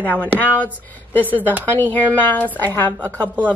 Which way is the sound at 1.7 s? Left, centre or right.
Left.